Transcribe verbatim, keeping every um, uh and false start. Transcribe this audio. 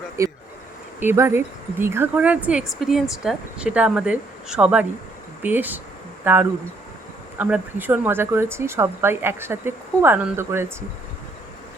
এবারে দীঘা ঘোরার যে এক্সপিরিয়েন্সটা, সেটা আমাদের সবারই বেশ দারুণ। আমরা ভীষণ মজা করেছি, সবাই একসাথে খুব আনন্দ করেছি।